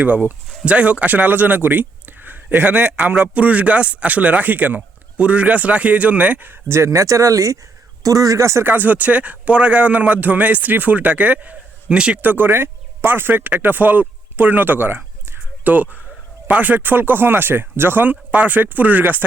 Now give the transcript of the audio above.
বাবু। যাই হোক, আসলে আলোচনা করি। এখানে আমরা পুরুষ গাছ আসলে রাখি কেন? পুরুষ গাছ রাখি এই জন্যে যে ন্যাচারালি পুরুষ গাছের কাজ হচ্ছে পরাগায়নের মাধ্যমে স্ত্রী ফুলটাকে নিষিক্ত করে পারফেক্ট একটা ফল পরিণত করা। তো পারফেক্ট ফল কখন আসে? যখন পারফেক্ট পুরুষ গাছ।